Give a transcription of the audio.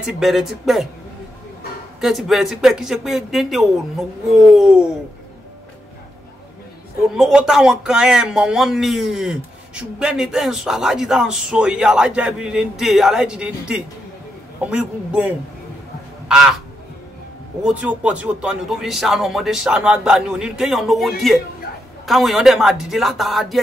Ti bẹ̀rẹ̀ tipẹ́, kẹ́ ti bẹ̀rẹ̀ tipẹ́, kì í ṣe pé Déndé ò náwó, kò náwó táwọn kan ẹ̀ mọ̀ wọ́n ní. Ṣùgbọ́n ẹni tẹ́ ń sọ, aláàjì tá à ń sọ ìyá alájà ibi Déndé, aláàjì Déndé ọmọ eégún gbóhùn, owó tí ó pọ̀ tí ó tán ni tó fi ń ṣàánú ọmọdé, ṣàánú àgbà ni òní kéèyàn náwó díẹ̀ káwọn èèyàn dẹ̀ máa dìde látara díẹ̀.